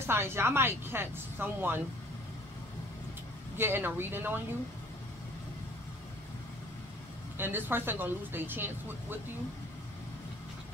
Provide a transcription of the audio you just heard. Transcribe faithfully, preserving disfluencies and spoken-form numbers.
Signs, y'all might catch someone getting a reading on you. And this person gonna lose their chance with, with you.